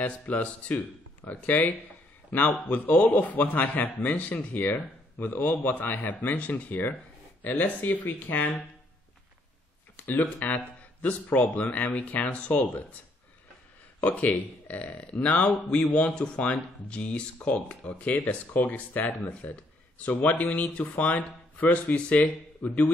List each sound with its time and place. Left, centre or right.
0.0 s speech: left
9.9 s speech: left
14.0 s speech: left